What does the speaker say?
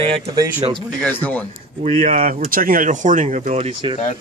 Activations. What are you guys doing? We're checking out your hoarding abilities here.